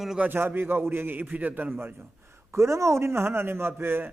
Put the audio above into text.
긍휼과 자비가 우리에게 입히됐다는 말이죠. 그러면 우리는 하나님 앞에